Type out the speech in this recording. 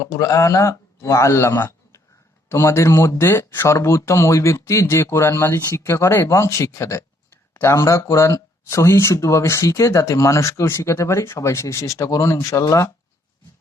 কুরআনা ওয়া আল্লামা। তোমাদের মধ্যে সর্বোত্তম ওই ব্যক্তি যে কোরআন মাজিদ শিক্ষা করে এবং শিক্ষা দেয়। তা আমরা কোরআন সহি শুদ্ধভাবে শিখে যাতে মানুষকেও শিখাতে পারি, সবাই সেই চেষ্টা করুন ইনশাল্লাহ।